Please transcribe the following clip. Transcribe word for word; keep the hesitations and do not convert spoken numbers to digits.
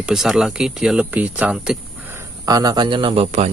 Besar lagi dia lebih cantik, anakannya nambah banyak.